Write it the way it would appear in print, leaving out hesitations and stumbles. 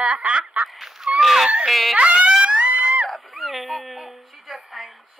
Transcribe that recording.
She just ain't.